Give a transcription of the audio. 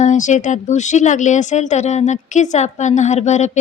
शेतात बुरशी लागली असेल तर नक्कीच आपण हरभरा.